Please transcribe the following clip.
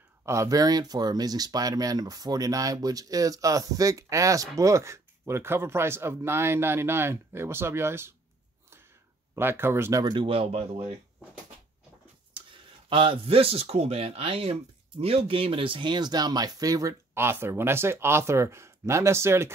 Variant for Amazing Spider-Man number 49, which is a thick-ass book with a cover price of $9.99. Hey, what's up, guys? Black covers never do well, by the way. This is cool, man. Neil Gaiman is hands down my favorite author. When I say author, not necessarily